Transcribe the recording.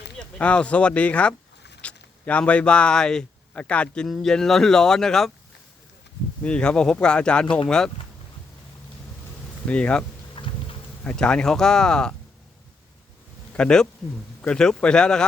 อ้าวสวัสดีครับ ยามบ่ายๆอากาศเย็นๆร้อนๆนะครับ นี่ครับมาพบกับอาจารย์ผมครับ นี่ครับ อาจารย์เขาก็ กระดึบกระดึบไปแล้วนะครับ